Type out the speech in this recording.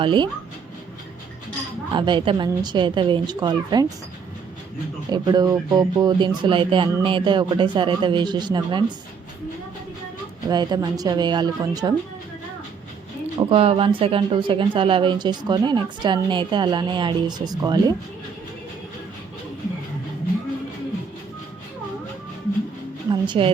అవి అయితే మంచిగా అయితే వేయించుకోవాలి ఫ్రెండ్స్. ఇప్పుడు పోపు దినుసులు అయితే అన్నీ అయితే ఒకటేసారి అయితే వేసేసిన ఫ్రెండ్స్. ఇవి అయితే మంచిగా వేయాలి కొంచెం. ఒక 1 సెకండ్ 2 సెకండ్స్ అలా వేయించేసుకొని నెక్స్ట్ అన్నీ అయితే అలానే యాడ్ చేసేసుకోవాలి. మంచిగా.